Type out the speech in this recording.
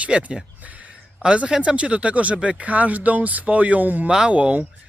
Świetnie. Ale zachęcam Cię do tego, żeby każdą swoją małą